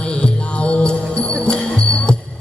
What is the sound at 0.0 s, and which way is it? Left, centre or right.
Music, centre.